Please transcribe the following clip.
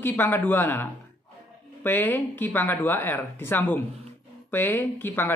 Q pangkat 2 anak-anak. P Q pangkat 2 R disambung. P Q pangkat.